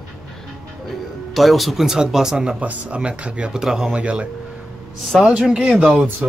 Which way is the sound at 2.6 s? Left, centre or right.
Right.